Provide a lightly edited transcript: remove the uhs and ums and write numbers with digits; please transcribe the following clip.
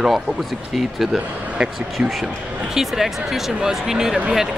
Off. What was the key to the execution? The key to the execution was we knew that we had to